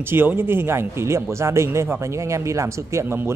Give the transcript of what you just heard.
Chiếu những cái hình ảnh kỷ niệm của gia đình lên, hoặc là những anh em đi làm sự kiện mà muốn.